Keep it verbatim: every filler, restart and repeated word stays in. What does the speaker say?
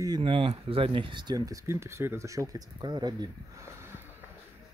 И на задней стенке спинки все это защелкивается в карабин.